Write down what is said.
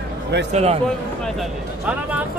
Restoran.